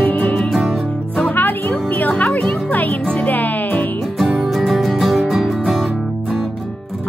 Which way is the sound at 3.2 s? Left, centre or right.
Left.